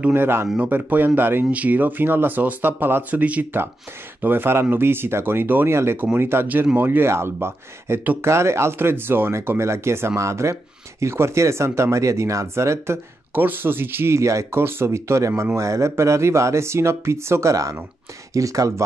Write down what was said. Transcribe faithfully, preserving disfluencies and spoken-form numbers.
Raduneranno per poi andare in giro fino alla sosta a Palazzo di Città, dove faranno visita con i doni alle comunità Germoglio e Alba e toccare altre zone come la Chiesa Madre, il quartiere Santa Maria di Nazareth, Corso Sicilia e Corso Vittorio Emanuele per arrivare sino a Pizzo Carano, il Calvario.